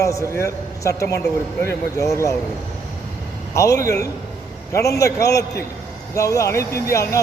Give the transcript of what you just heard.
ஆசிரியர் சட்டமன்ற உறுப்பினர் எம். ஜவஹர்லால் அவர்கள் கடந்த காலத்தில், அதாவது அனைத்து இந்திய அண்ணா